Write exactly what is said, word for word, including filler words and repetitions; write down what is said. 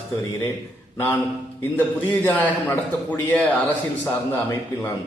வருகிறேன். நான் இந்த புதிய ஜனநாயகம் நடத்தக்கூடிய அரசியல் சார்ந்த அமைப்பில் நான்.